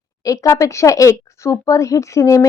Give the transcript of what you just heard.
एकापेक्षा एक सुपरहिट सिनेमे.